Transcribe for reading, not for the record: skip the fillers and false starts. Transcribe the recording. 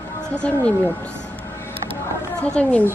사장님이 없어. 사장님.